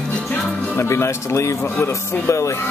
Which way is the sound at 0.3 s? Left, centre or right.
Left.